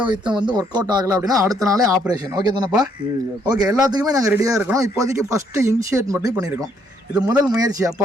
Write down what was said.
வைத்தியம் வந்து work out ஆகலை அப்படின்னா அடுத்த நாளே ஆப்ரேஷன். ஓகே தானேப்பா? ஓகே, எல்லாத்துக்குமே நாங்கள் ரெடியாக இருக்கிறோம். இப்போதைக்கு ஃபஸ்ட்டு இனிஷியேட் மட்டும் பண்ணியிருக்கோம். இது முதல் முயற்சி. அப்பா.